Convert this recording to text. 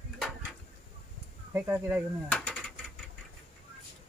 Hei, kaki lagi ni.